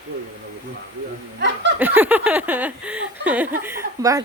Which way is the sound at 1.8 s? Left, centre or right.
Centre.